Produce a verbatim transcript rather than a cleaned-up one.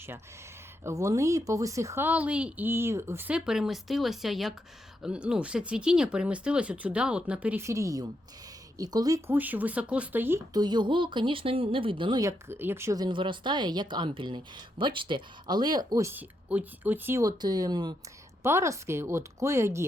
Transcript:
Вони повисихали, і все перемістилося, як, ну, все цвітіння перемістилося от сюди, от на периферію. І коли кущ високо стоїть, то його, звісно, не видно, ну, як, якщо він виростає, як ампільний. Бачите? Але ось оці от ем, паростки, от кое-де.